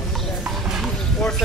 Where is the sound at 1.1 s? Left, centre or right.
Centre.